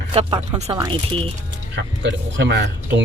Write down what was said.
ก็ปรับความสว่างอีกที ครับ ก็เดี๋ยวค่อยมาตรง